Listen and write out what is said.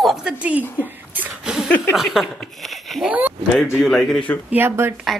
Of the tea. Guys, do you like an issue? Yeah, but I